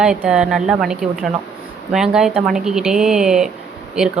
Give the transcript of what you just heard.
வெங்காயத்தை நல்லா வணக்கி விட்டுறணும். வெங்காயத்தை வணக்கிக்கிட்டே இருக்கணும்.